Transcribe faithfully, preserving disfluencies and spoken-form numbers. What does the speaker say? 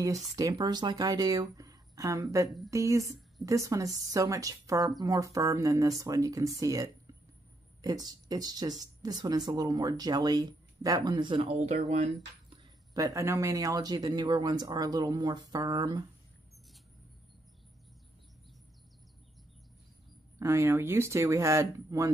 Use stampers like I do, um, but these, this one is so much firm, more firm than this one. You can see it. It's, it's just, this one is a little more jelly. That one is an older one, but I know Maniology, the newer ones are a little more firm. Uh, you know, used to, we had one.